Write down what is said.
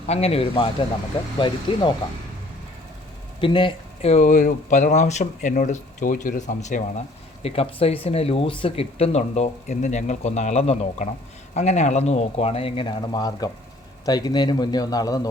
അങ്ങനെ ഒരു മാറ്റം നമുക്ക് വരുത്തി നോക്കാം. പിന്നെ ഒരു പല പ്രാവശ്യം എന്നോട് ചോദിച്ചൊരു സംശയമാണ്, ഈ കപ്പ് സൈസിന് ലൂസ് കിട്ടുന്നുണ്ടോ എന്ന് ഞങ്ങൾക്കൊന്ന് അളന്ന് നോക്കണം. അങ്ങനെ അളന്ന് നോക്കുവാണെങ്കിൽ എങ്ങനെയാണ് മാർഗം? തയ്ക്കുന്നതിന് മുന്നേ ഒന്ന് അളന്ന്.